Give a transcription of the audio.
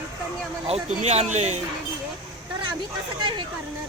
अहो, आयुक्तांनी आम्हाला जर तुम्ही लेखी ऑर्डर आणले. दिलेली आहे, तर आम्ही कसं काय हे करणार?